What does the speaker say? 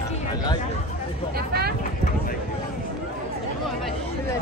I like it.